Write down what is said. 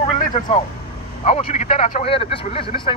Religion song. I want you to get that out your head that this religion, this ain't.